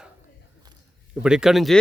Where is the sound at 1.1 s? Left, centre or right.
Centre.